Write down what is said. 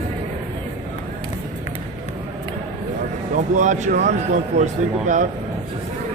Don't blow out your arms, Blunt Force. Think about.